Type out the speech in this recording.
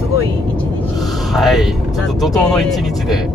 すごい一日。はい、ちょっと怒涛の一日で。